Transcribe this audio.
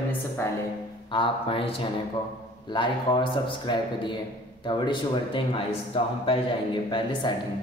करने से पहले आप हमारे चैनल को लाइक और सब्सक्राइब कर दिए। तो वीडियो शुरू करते हैं गाइस। तो हम पहले जाएंगे पहले सेटिंग।